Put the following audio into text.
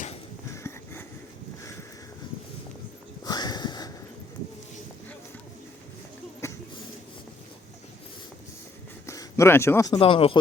До речі, у нас недавно виходить.